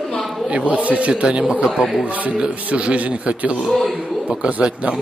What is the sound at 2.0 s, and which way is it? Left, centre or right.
Speech, right.